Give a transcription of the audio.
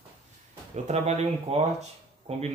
Eu trabalhei um corte combinando.